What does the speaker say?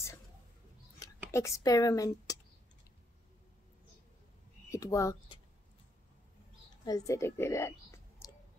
Experiment. It worked. Was it a good one?